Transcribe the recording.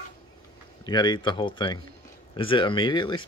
You got to eat the whole thing. Is it immediately?